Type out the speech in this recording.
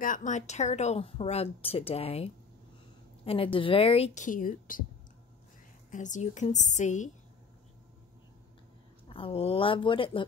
Got my turtle rug today, and it's very cute, as you can see. I love what it looks.